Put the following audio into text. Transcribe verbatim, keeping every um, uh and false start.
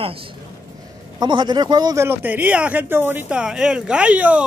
Vamos a tener juegos de lotería, gente bonita. El gallo.